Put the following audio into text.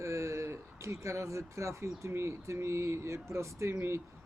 Kilka razy trafił tymi prostymi.